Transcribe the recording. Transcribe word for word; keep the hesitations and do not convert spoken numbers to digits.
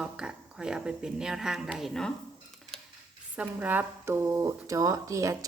อบกะค่อยเอาไปเป็นแนวทางใดเนาะ สำหรับตัวเจาะที่อา